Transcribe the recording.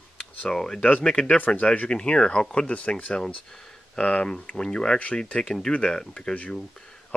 So it does make a difference, as you can hear how good this thing sounds when you actually take and do that, because you